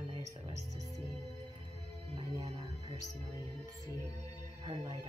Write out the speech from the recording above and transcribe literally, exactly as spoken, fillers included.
Nice it was to see my Nana personally and see her light.